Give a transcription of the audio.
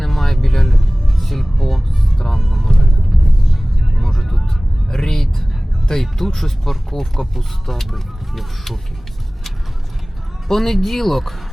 Немає біля Сільпо. Странно, може. Може, тут рейд. Та й тут щось парковка пуста, блін. Я в шокі. Понеділок.